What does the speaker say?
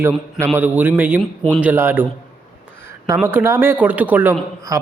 நமது உரிமையும் ஊஞ்சலாடும். நமக்கு நாமே கொடுத்து கொள்ளும்.